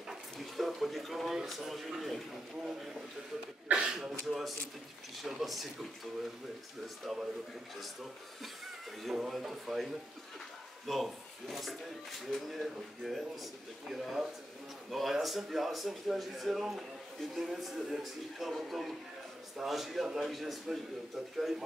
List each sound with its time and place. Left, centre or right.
0.1 s speech: centre
3.6 s speech: centre
4.3 s speech: centre
7.8 s speech: centre
10.9 s speech: centre